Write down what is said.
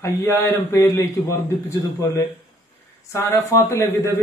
5000 പേരിലേക്ക് വർദ്ധിപ്പിച്ചതുപോലെ, സാരഫാത്തിലെ വിധവ.